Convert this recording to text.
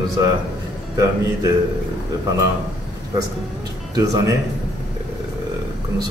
Nous a permis pendant presque 2 années que nous